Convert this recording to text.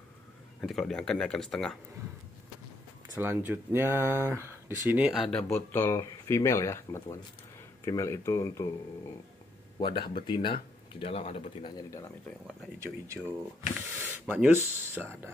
Nanti kalau diangkat dia akan setengah. Selanjutnya di sini ada botol female ya teman-teman. Female itu untuk wadah betina. Di dalam ada betinanya, di dalam itu yang warna hijau-hijau maknyus ada.